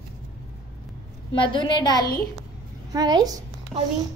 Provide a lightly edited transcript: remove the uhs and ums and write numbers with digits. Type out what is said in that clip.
मधु ने डाली। हाँ गाइस, अभी।